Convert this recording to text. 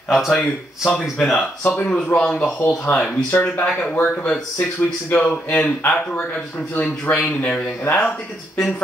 And I'll tell you, something's been up. Something was wrong the whole time. We started back at work about 6 weeks ago, and after work I've just been feeling drained and everything. And I don't think it's been